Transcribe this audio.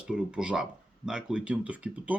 Історію про жабу. Да, коли кинути в кипяток,